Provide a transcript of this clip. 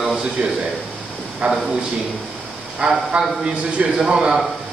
中失去了谁？他的父亲。他的父亲失去了之后呢？